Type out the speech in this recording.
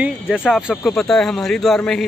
जैसा आप सबको पता है, हम हरिद्वार में ही।